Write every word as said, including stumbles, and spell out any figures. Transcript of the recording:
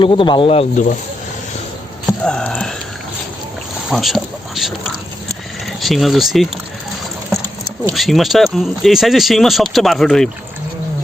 কত ভালো লাগতো। মাশাআল্লাহ মাশাআল্লাহ। শিং মাছ ধরছি। ও, শিং মাছটা উম, এই সাইজের শিং মাছ সবচেয়ে পারফেক্ট রহিম।